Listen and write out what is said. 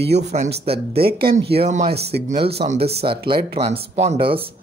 friends that they can hear my signals on the satellite transponders.